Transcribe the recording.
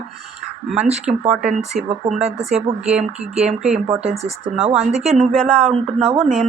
మనిషికి ఇంపార్టెన్స్ ఇవ్వకుండా ఎంతసేపు గేమ్కే ఇంపార్టెన్స్ ఇస్తున్నావు. అందుకే నువ్వు ఎలా ఉంటున్నావో నేను.